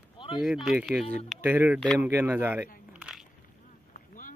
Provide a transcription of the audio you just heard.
ये देखिए जी टिहरी डैम के नज़ारे।